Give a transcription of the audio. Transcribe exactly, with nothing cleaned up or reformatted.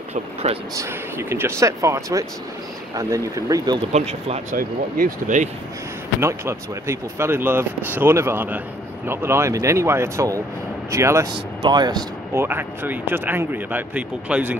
Club presence. You can just set fire to it, and then you can rebuild a bunch of flats over what used to be nightclubs where people fell in love, saw Nirvana. Not that I am in any way at all jealous, biased, or actually just angry about people closing.